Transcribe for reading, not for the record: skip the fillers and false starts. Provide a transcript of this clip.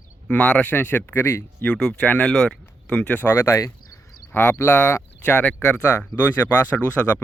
महाराष्ट्रीयन शेतकरी यूट्यूब चॅनलवर तुमचे स्वागत आहे. हा आपला 4 एकरचा 265 ऊसाचा.